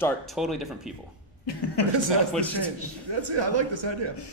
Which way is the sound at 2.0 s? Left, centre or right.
Right.